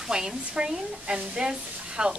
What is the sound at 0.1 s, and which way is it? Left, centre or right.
A woman's voice, centre.